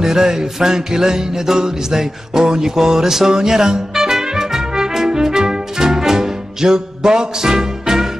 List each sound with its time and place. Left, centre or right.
0.0 s music: centre